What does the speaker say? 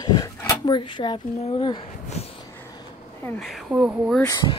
British Rapid motor and wheel horse.